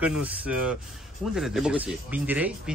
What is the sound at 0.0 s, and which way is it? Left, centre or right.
Speech, centre.